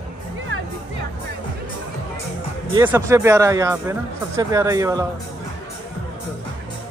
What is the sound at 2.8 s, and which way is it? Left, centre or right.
Speech, centre.